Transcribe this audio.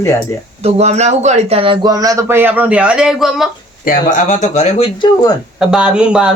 લે દે. તો ગોમના શું કરી તને? ગોમના તો પછી આપણો રહેવા દે ગોમમાં. ત્યાં આમાં તો ઘરે હુઈ જ જવું હોય ને. બારમું.